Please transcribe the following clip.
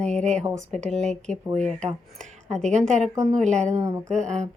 നേരെ ഹോസ്പിറ്റലിലേക്ക് പോയി കേട്ടോ. അധികം തിരക്കൊന്നുമില്ലായിരുന്നു നമുക്ക്.